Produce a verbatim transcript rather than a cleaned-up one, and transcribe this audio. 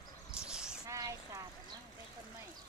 ทายศาสตร์นั่งใต้ต้นไม้